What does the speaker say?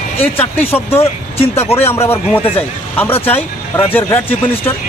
এই চারটি শব্দ চিন্তা করে আমরা আবার ঘুমোতে যাই। আমরা চাই রাজ্যের great chief minister.